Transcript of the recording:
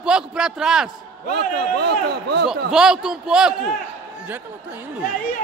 Pouco pra trás. Volta, volta, volta. Volta um pouco. Onde é que ela tá indo?